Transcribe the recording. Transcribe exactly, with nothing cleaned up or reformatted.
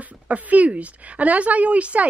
are fused. And as I always say,